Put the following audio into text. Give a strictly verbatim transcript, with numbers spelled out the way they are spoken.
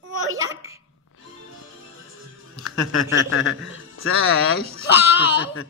O jak. Cześć! Cześć!